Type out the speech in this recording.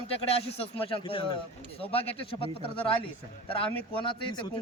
आमच्याकडे अशी स्मशान सौभाग्याचे शपथपत्र जर आली तर आम्ही कोणाचंही ते.